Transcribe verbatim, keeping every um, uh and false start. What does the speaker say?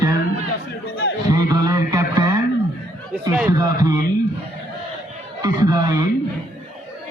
সেই দলের ক্যাপ্টেন ইসরাফিল ইসরাইল।